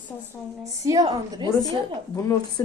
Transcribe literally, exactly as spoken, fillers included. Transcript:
Siyah andırıyor. Siyah yap. Burası bunun ortası.